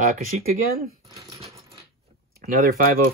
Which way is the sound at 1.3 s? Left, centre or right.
Centre.